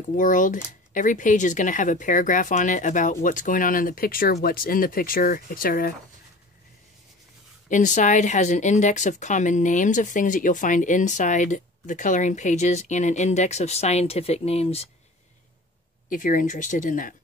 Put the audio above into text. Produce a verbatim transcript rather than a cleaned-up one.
World. Every page is gonna have a paragraph on it about what's going on in the picture, what's in the picture, et cetera. Inside has an index of common names of things that you'll find inside the coloring pages and an index of scientific names if you're interested in that.